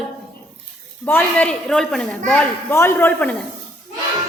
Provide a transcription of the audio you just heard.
பால் மாதிரி ரோல் பண்ணுங்க. பால் ரோல் பண்ணுங்க.